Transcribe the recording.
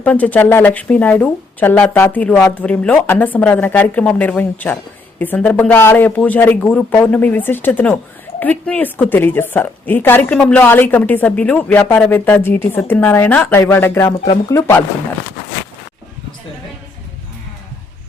సర్పంచ్ చల్లా లక్ష్మీనాయుడు, చల్లా తాతీలు ఆధ్వర్యంలో అన్న సమరాధన కార్యక్రమం నిర్వహించారు. ఈ సందర్భంగా ఆలయ పూజారి గురు పౌర్ణమి విశిష్టతను క్విక్ న్యూస్ కు తెలియజేశారు. ఈ కార్యక్రమంలో ఆలయ కమిటీ సభ్యులు, వ్యాపారవేత్త జీటీ సత్యనారాయణ, రైవాడ గ్రామ ప్రముఖులు పాల్గొన్నారు. నమస్తే అండి.